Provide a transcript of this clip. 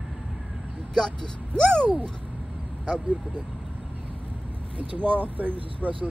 You got this. Woo! Have a beautiful day. And tomorrow, Famous Espresso.